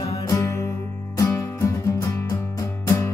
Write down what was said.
Reo.